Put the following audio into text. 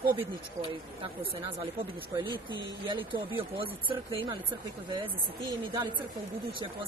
Pobjedničkoj, tako su je nazvali, pobjedničkoj eliti, je li to bio poziv crkve, ima li crkva ikakve veze sa tim i da li crkva u buduće